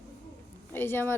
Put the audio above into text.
এই যে আমার।